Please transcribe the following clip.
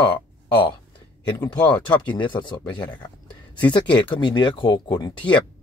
อ๋อเห็นคุณพ่อชอบกินเนื้อสดๆไม่ใช่เหรอครับศรีสะเกษเขามีเนื้อโคขุนเทียบ